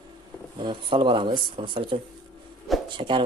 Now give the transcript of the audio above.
Solib olamiz. Misol uchun shakar.